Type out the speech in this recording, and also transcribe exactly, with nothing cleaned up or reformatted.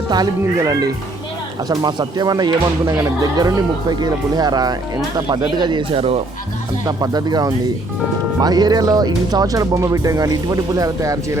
తాలింపు గింజలండి. అసలు మా సత్యమన్న ఏమనుకున్నా కానీ దగ్గరుండి ముప్పై కేజీల పులిహోర ఎంత పద్ధతిగా చేశారో అంత పద్ధతిగా ఉంది. మా ఏరియాలో ఇన్ని సంవత్సరాలు బొమ్మ పెట్టాం కానీ ఇటువంటి పులిహోర తయారు చేయలేదు.